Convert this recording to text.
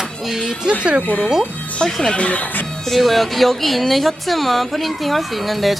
이 티셔츠를 고르고 서 있으면 됩니다. 그리고 여기 있는 셔츠만 프린팅 할 수 있는데.